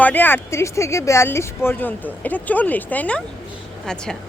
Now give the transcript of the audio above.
Body 38 থেকে 42 পর্যন্ত। এটা 40, তাই না? আচ্ছা।